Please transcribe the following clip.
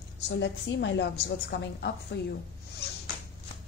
So let's see, my loves, what's coming up for you.